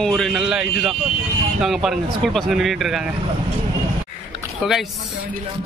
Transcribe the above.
ஒரு நல்ல இதுதான். நாங்கள் பாருங்கள், ஸ்கூல் பசங்க நின்றுட்டு இருக்காங்க. So guys.